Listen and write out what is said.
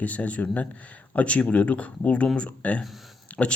Sensöründen açıyı buluyorduk. Bulduğumuz açı.